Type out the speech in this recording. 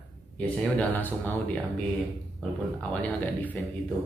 Biasanya udah langsung mau diambil, walaupun awalnya agak defense gitu.